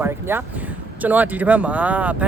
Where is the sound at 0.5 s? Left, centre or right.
Right.